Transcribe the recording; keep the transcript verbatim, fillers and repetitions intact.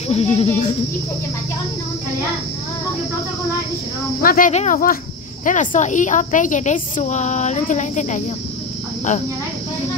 Mà bé bé mà hoa, bé mà so ý ở bé về bé xua lên thế này thế này không? Ờ.